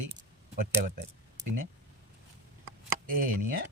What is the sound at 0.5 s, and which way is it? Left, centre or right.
Speech, right.